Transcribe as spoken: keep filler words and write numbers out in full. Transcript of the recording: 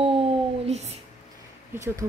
Gente, eu tô